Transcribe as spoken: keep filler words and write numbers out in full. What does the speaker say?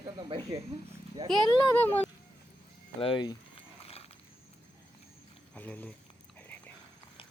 ಎಲ್ಲದ. ಅಲೈ, ಅಲ್ಲಲ್ಲಿ.